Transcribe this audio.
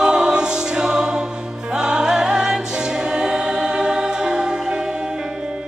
Chwalę Cię.